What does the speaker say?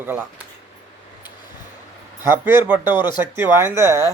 கொடுக்கலாம். அப்பேற்பட்ட ஒரு சக்தி வாய்ந்த.